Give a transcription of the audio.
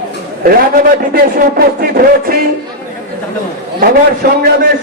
রাঙামাটিতে এসে উপস্থিত হয়েছি। আমার সংগ্রামের।